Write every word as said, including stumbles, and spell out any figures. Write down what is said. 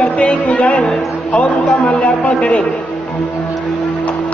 करते हैं कि जाएं और उनका माल्यार्पण करें।